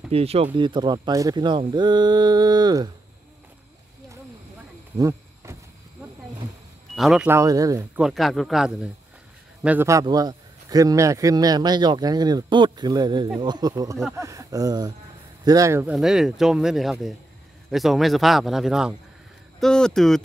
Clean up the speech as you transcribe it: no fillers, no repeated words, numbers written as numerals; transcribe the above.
ปีโชคดีตลอดไปเด้อพี่น้องเด้อ เอารถเราเลยเนี่ย กวดกาดกวดกาดอยู่เลย แม่สุภาพบอกว่า ขึ้นแม่ ขึ้นแม่ ไม่หยอกหยังกันนี่ ปูดขึ้นเลยเลย โอ้โห เออ ทีแรกอันนี้จมนี่นี่ครับนี่ ไปส่งแม่สุภาพอะนะพี่น้อง ตู้ตู้